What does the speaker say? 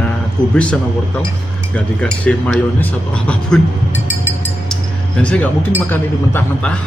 Kubis sama wortel, nggak dikasih mayones atau apapun. Dan saya nggak mungkin makan ini mentah-mentah.